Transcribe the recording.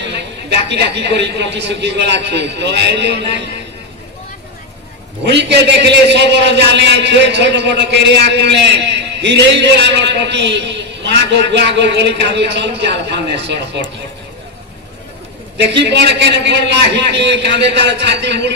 ଡାକି ଡାକି କରି ଟଟି ଶୁଖିଗଲା, ଛୁଏ ତ ଆଇଲେ ନାଇଁ। ଭୁଇଁକେ ଦେଖିଲେ ଶବର ଜାନେ, ଛୁଏ ଛଟପଟ କେଡ଼େ ଆକୁଲେ, ହିରେଇ ଗଲାନ ଟଟି, ମା ଗୋ ବୁଆ ଗୋ ବୋଲି କାନ୍ଦୁଛନ୍ ଜାଲ ଫାନ୍ଦେ ସରପଟି। ଦେଖି ବଡ଼ କେନେ ପଡଲା ହିଟି, କାନ୍ଦେ ତାର ଛାତି ମୁଡ଼ି।